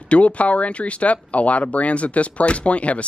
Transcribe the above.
Dual power entry step. A lot of brands at this price point have a